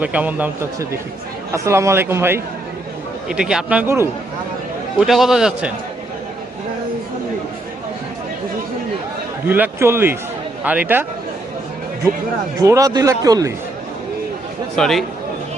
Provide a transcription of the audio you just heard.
কেমন দাম চাচ্ছে দেখি। আসসালামু আলাইকুম ভাই, এটা কি আপনার গরু? ওইটা কত যাচ্ছেন? 2,40,000। আর এটা জোড়া 2,40,000। সরি।